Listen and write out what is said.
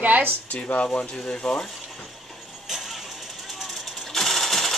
Guys. DBob 1234.